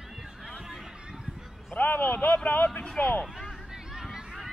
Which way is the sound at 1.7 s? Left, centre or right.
Left.